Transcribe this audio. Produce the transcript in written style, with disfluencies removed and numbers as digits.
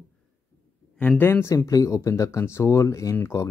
And then simply open the console in.